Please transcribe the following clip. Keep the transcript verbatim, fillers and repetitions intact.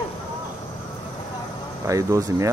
Aí doze metros.